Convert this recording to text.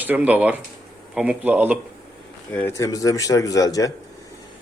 Da var. Pamukla alıp temizlemişler güzelce.